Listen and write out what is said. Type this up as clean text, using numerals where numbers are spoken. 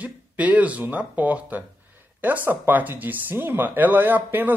De peso na porta. Essa parte de cima, ela é apenas